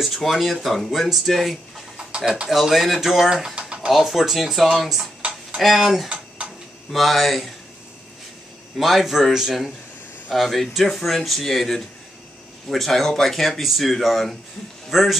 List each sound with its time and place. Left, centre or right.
0.0 s speech: centre
0.7 s speech: centre
2.0 s a sound: right
2.4 s speech: centre
3.3 s speech: centre
3.9 s speech: centre
8.7 s speech: centre
10.3 s speech: centre